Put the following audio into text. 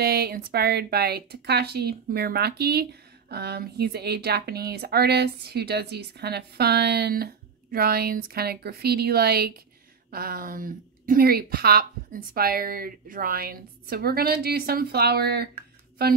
Inspired by Takashi Muramaki. He's a Japanese artist who does these kind of fun drawings, kind of graffiti-like, very pop-inspired drawings. So we're gonna do some fun